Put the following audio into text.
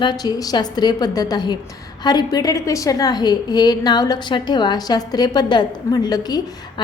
शास्त्रीय पद्धत आहे. हा रिपीटेड क्वेश्चन आहे, हे नाव लक्षात ठेवा. शास्त्रीय पद्धत म्हटलं की.